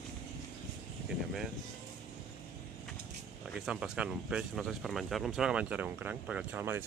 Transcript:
Aquí n'hi ha més. Aquí estan pescant un peix, no sé si és per menjar-lo. Em sembla que menjaré un cranc, perquè el xaval m'ha dit.